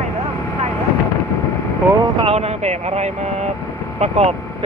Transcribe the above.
โอ้เขาเอานางแบบอะไรมาประกอบ